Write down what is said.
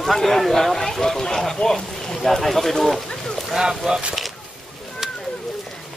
ทางเดินเลยครับ อยากให้เขาไปดู ครับ.